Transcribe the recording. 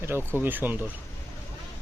এটাও খুবই সুন্দর।